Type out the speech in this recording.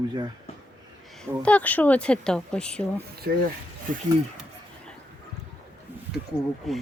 О, Так що оце так ось. О. Це такий такого.